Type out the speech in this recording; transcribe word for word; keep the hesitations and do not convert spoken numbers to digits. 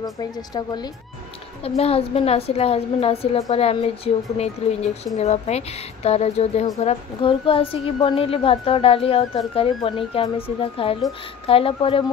ପାଇଁ ଚେଷ୍ଟା କଲି। ତାପରେ ହଜବେଣ୍ଡ ଆସିଲା। ହଜବେଣ୍ଡ ଆସିଲା ପରେ ଆମେ ଝିଅକୁ ନେଇଥିଲୁ ଇଞ୍ଜେକ୍ସନ୍ ଦେବା ପାଇଁ, ତାର ଯେଉଁ ଦେହ ଖରାପ। ଘରକୁ ଆସିକି ବନେଇଲି ଭାତ, ଡାଲି ଆଉ ତରକାରୀ। ବନେଇକି ଆମେ ସିଧା ଖାଇଲୁ। ଖାଇଲା ପରେ ମୁଁ।